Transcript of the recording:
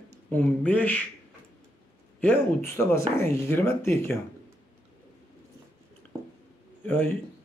15, 30 ta bas ekan, 20 ta ekan.